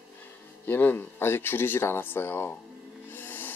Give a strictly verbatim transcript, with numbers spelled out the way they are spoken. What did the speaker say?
얘는 아직 줄이질 않았어요.